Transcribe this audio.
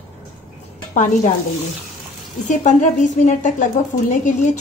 पानी डाल देंगे। इसे 15-20 मिनट तक लगभग फूलने के लिए।